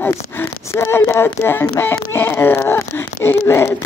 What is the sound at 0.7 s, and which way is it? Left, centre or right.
Speech, left.